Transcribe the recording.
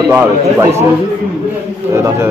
Pas le tube haïtien. Dans